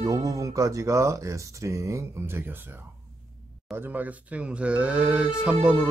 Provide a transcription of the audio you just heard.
이 부분까지가 string 음색이었어요. 마지막에 string 음색 3번으로.